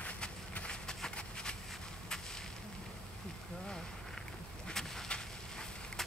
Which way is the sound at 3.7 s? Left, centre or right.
Centre.